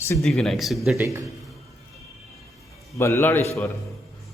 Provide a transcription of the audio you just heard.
Siddhivinayak Siddhatek, Ballaleshwar.